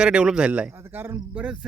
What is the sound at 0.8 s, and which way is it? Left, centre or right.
Speech, right.